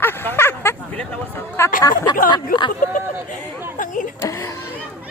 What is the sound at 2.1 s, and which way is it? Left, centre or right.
Speech, left.